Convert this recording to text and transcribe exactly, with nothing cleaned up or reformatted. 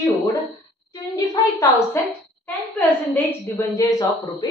Twenty five thousand ten percentage debentures of rupees.